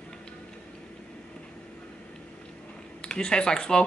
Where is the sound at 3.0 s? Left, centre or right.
Left.